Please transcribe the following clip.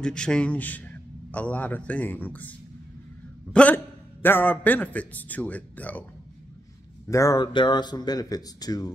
To change a lot of things. But there are benefits to it, though. There are some benefits to